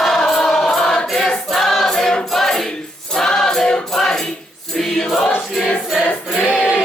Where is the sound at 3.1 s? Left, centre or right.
Centre.